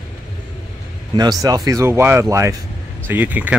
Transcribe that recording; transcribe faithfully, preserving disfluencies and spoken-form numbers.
No selfies with wildlife, so you can come.